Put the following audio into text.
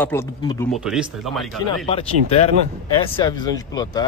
Do motorista, dá uma ligada. Aqui na parte interna, essa é a visão de pilotagem.